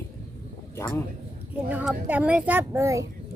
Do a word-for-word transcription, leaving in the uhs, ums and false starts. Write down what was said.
ยัง กินหอมแต่ไม่แซ่บเลย